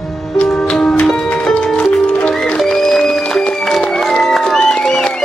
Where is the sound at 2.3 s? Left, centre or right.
Centre.